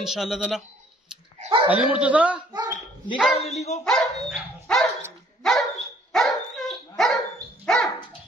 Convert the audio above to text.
इंशाअल्लाह ताला। अली मुर्तज़ा लेकर आओ लिली को।